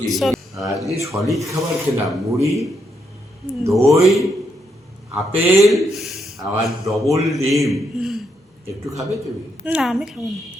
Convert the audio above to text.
আজকে সলিড খাবার খেলাম, মুড়ি, দই, আপেল, আবার ডবল ডিম। একটু খাবে তুমি? না, আমি খাবো না।